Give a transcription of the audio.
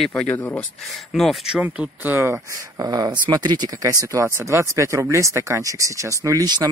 Пойдет в рост. Но в чем тут, смотрите, какая ситуация. 25 рублей стаканчик сейчас. Ну, лично